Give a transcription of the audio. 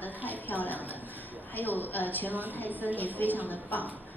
得太漂亮了，还有拳王泰森也非常的棒。